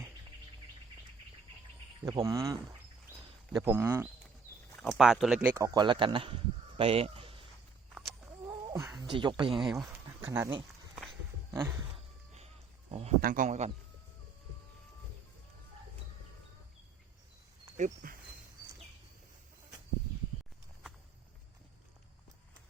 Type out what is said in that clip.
เดี๋ยวผม เอาปลาตัวเล็กๆออกก่อนแล้วกันนะ ไป จะยกไปยังไงวะขนาดนี้ นะ โอ้ตั้งกล้องไว้ก่อน อึ๊บ